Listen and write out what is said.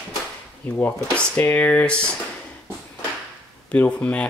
You walk upstairs. Beautiful master.